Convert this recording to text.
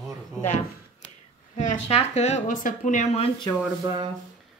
Da. Așa că o să punem în ciorbă.